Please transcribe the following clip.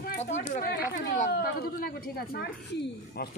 কত দুটো লাগবে? ঠিক আছে।